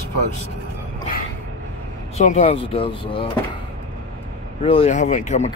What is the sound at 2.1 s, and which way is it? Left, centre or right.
Speech, left.